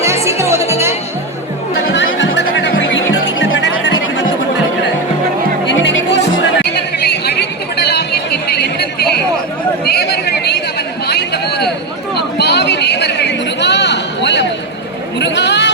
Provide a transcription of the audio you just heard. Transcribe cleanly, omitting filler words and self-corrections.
சீக்கிரம் ஒதுங்குங்க. அதனால் கந்த கடவுள் இன்றும் இந்த கடற்கரைக்கு வந்து கொண்டிருக்கிறார். என்னைக்கோ சூரன் தேவர்களை அழித்து விடலாம் என்கின்ற எண்ணத்திலே தேவர்கள் மீது அவன் பாய்ந்த போது அப்பாவி தேவர்கள் முருகா ஓலம், முருகா.